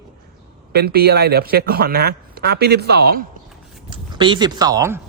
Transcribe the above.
เป็นปีอะไรเดี๋ยวเช็คก่อนนะ ปี12ปี12